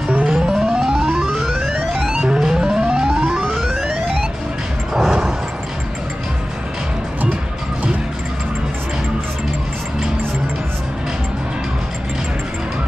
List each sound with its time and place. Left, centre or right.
0.3 s music: centre
1.4 s music: centre
2.1 s music: centre
3.5 s music: centre
4.9 s a sound: centre